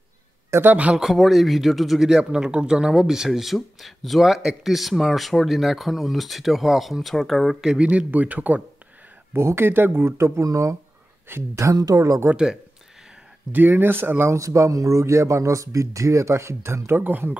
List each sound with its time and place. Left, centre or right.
0.7 s speech: right
0.9 s speech: centre
7.6 s speech: centre
8.1 s speech: right
9.3 s speech: right
10.4 s speech: right
11.3 s speech: right
11.7 s speech: right
13.5 s speech: right
14.3 s speech: right
17.0 s speech: right